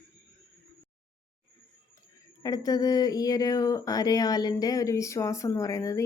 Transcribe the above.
അടുത്തത് ഈ ഒരു അരയാലിന്റെ ഒരു വിശ്വാസം എന്ന് പറയുന്നത്.